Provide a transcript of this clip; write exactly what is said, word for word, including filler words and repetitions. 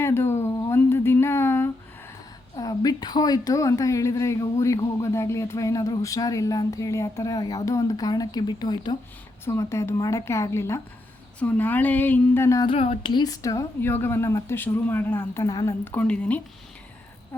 ಅದು ಒಂದು ದಿನ ಬಿಟ್ಟು ಹೋಯಿತು ಅಂತ ಹೇಳಿದರೆ, ಈಗ ಊರಿಗೆ ಹೋಗೋದಾಗಲಿ ಅಥವಾ ಏನಾದರೂ ಹುಷಾರಿಲ್ಲ ಅಂತ ಹೇಳಿ ಆ ಥರ ಯಾವುದೋ ಒಂದು ಕಾರಣಕ್ಕೆ ಬಿಟ್ಟು ಹೋಯಿತು. ಸೊ ಮತ್ತು ಅದು ಮಾಡೋಕ್ಕೆ ಆಗಲಿಲ್ಲ. ಸೊ ನಾಳೆಯಿಂದನಾದರೂ ಅಟ್ಲೀಸ್ಟ್ ಯೋಗವನ್ನು ಮತ್ತೆ ಶುರು ಮಾಡೋಣ ಅಂತ ನಾನು ಅಂದ್ಕೊಂಡಿದ್ದೀನಿ.